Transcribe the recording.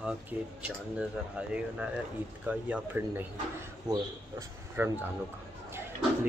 कि चांद नज़र आएगा ना ईद का या फिर नहीं, वो रमज़ानों का।